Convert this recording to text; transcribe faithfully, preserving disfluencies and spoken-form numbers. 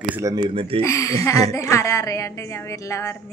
ഓഫീസിൽ തന്നെ ഇരുന്നിട്ട്. അതെ, ആരാ അറിയാണ്ട് ഞാൻ വരില്ല പറഞ്ഞു.